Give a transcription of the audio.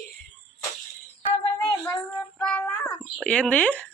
ఏంది?